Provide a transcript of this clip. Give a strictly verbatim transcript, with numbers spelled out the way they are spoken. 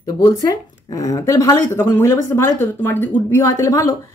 তো বলছে তাহলে ভালোই তো, তখন মহিলা বলছে ভালোই তো, তোমার যদি উডবি হয় তাহলে ভালো।